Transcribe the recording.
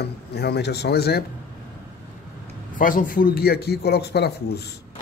Realmente é só um exemplo. Faz um furo guia aqui e coloca os parafusos.